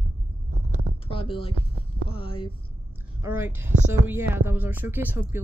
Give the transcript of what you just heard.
Probably like 5. Alright, so yeah, that was our showcase. Hope you